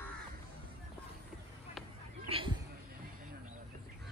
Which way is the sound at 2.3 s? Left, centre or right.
Centre.